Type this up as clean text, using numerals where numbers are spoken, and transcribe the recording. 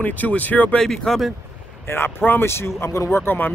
22 is here, baby, coming. And I promise you, I'm going to work on my